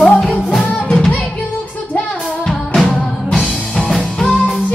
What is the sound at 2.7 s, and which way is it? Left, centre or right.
Music, centre.